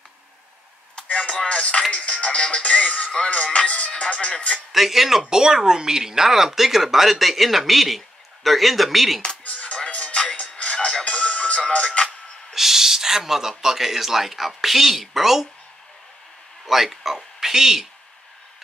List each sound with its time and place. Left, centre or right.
1.0 s chop: left
1.3 s speech: left
4.7 s speech: centre
9.4 s music: left
12.5 s speech: centre
16.6 s speech: centre